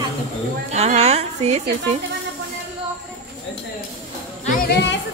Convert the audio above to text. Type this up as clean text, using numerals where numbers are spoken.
Ajá, sí, sí, sí. Ay, ve eso.